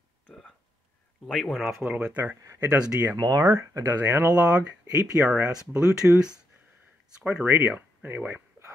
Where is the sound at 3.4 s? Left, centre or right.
Right.